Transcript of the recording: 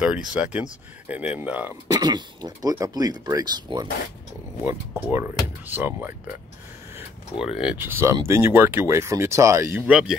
30 seconds, and then I believe the brake's one quarter inch or something like that. Quarter inch or something. Then you work your way from your tire. You rub your